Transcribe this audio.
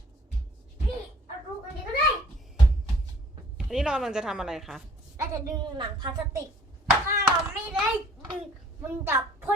นี่เอาดูกันนี้ก็ได้ อันนี้เรากำลังจะทำอะไรคะ เราจะดึงหนังพลาสติก ถ้าเราไม่ได้ดึงมันจะพ่น